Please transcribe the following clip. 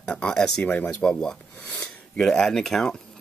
SC Mighty Mice, blah, blah, blah. You go to add an account.